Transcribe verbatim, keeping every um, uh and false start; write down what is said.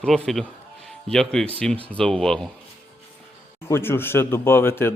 Профілю. Дякую всім за увагу. Хочу ще додати.